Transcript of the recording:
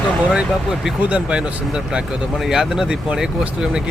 તો મોરારી બાપુએ ભીખુદાનભાઈનો સંદર્ભ ટાંક્યો હતો, મને યાદ નથી, પણ એક વસ્તુ એમણે.